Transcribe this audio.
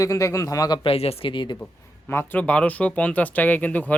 কিন্তু একদম ধামাকা প্রাইস আজকে দিয়ে দেবো, মাত্র 1250 টাকায় কিন্তু ঘরে।